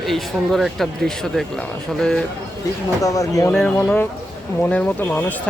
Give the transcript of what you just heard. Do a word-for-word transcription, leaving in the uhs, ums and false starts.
এই সুন্দর একটা দৃশ্য দেখলাম। আসলে ঠিক মতো আবার মনের মনো মনের মতো মানুষ।